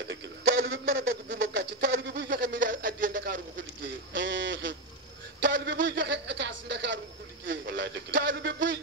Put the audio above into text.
Dëgg la. Taalibe bu mën a dagg buuma gàcc, taalibe buy joxe milliard addiyee Ndakaaru nga ko liggéeyee. Taalibe buy joxe étage Ndakaaru nga ko liggéeyee. Wallaay dëgg la. Taalibe buy.